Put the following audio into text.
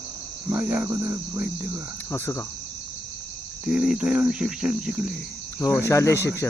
माझ्या अगोदर वैद्य बा. असं का? ते इथं येऊन शिक्षण शिकले. हो, शालेय शिक्षण.